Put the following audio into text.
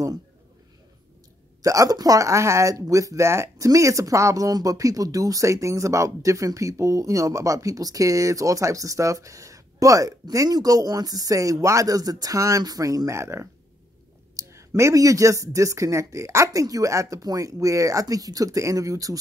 The other part I had with that, to me, it's a problem, but people do say things about different people, you know, about people's kids, all types of stuff. But then you go on to say, why does the time frame matter? Maybe you're just disconnected. I think you were at the point where I think you took the interview too